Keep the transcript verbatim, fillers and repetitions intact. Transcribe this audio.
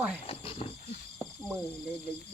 มือได้